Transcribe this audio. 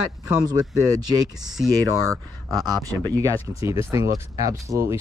That comes with the Jake C8R option, but you guys can see this thing looks absolutely